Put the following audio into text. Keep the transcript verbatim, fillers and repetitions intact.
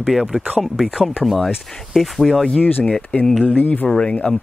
Be able to com- be compromised if we are using it in levering and